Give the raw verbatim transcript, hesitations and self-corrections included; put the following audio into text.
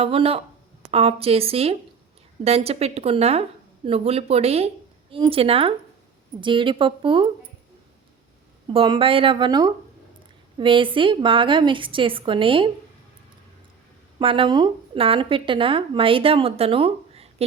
స్టవ్ను of చేసి దంచిపెట్టుకున్న నువ్వుల పొడి, వేయించిన జీడిపప్పు, బొంబాయి రవ్వను వేసి బాగా మిక్స్ చేసుకొని మనము నానబెట్టిన మైదా ముద్దను.